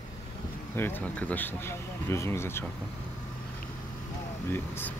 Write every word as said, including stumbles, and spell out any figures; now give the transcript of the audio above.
Evet arkadaşlar, gözümüze çarpan bir